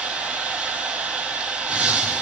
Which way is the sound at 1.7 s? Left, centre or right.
Right.